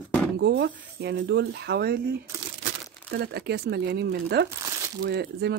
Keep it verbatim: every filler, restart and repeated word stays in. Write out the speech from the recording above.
من جوه، يعني دول حوالي ثلاث اكياس مليانين من ده. وزي ما.